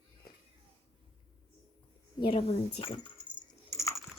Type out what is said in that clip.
여러분은 지금.